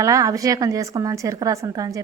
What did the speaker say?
అలా అభిషేకం చేసుకుందాం చెరుకు రసంతో అని చెప్పి.